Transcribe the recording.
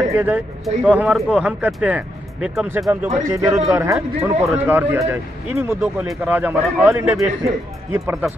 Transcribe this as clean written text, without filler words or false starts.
किया जाए। तो हमारे को हम कहते हैं भी कम से कम जो बच्चे बेरोजगार हैं उनको रोजगार दिया जाए। इन्हीं मुद्दों को लेकर आज हमारा all India base पे ये प्रदर्शन।